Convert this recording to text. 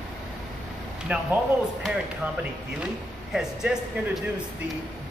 Now, Volvo's parent company, Geely, has just introduced the